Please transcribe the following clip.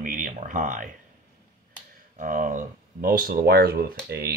Medium, or high. Most of the wires with a